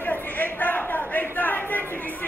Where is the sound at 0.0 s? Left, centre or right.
Left.